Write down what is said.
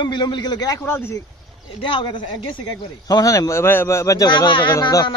লম্বি লম্বি গেল, এক উড়াল দিছি, দেখা গেছে গেছে একবারে। সমস্যা নেই, বাদ যাও, যাও, যাও, যাও।